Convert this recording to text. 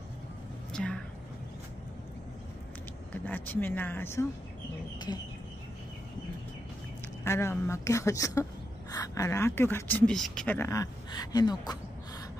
자, 그래도 아침에 나와서 이렇게 아라 엄마 깨워서 아라 학교 갈 준비 시켜라 해놓고.